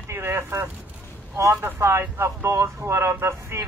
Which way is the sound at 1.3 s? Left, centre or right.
Right.